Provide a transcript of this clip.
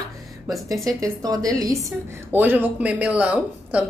Mas eu tenho certeza que tá uma delícia. Hoje eu vou comer melão também.